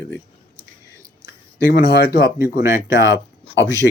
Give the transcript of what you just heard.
দেখবেন হয়তো আপনি কোনো একটা অফিসে।